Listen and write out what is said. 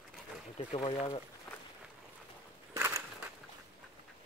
Ke ke ba ya.